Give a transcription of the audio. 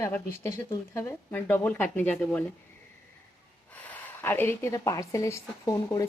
আবার বৃষ্টি এসে তুলতে হবে, মানে ডবল খাটনি যাকে বলে। আর এদিক থেকে একটা পার্সেল এসেছে, ফোন করে।